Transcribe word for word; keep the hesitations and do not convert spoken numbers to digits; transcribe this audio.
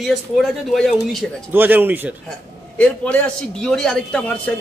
BS four আছে, দু হাজার উনিশের আছে। দু হাজার উনিশের। হ্যাঁ, এরপরে আসছি ডিওরই আরেকটা ভার্সন।